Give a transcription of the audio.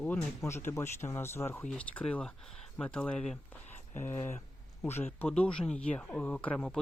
Вон, як можете бачити, у нас зверху є крила металеві, уже подовжені, є окремо.